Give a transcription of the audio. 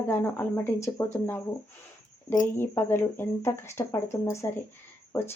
అలమటించిపోతున్నావు. రేయి పగలు ఎంత కష్టపడుతున్నా సరే వచ్చే.